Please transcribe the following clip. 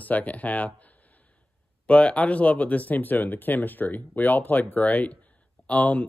Second half. But I just love what this team's doing, the chemistry. We all played great.